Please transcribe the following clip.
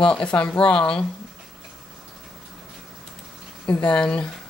Well, if I'm wrong, then